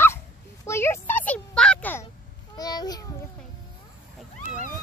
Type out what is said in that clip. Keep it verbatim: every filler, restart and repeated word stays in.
Well, you're such a baka. And I'm like, like what?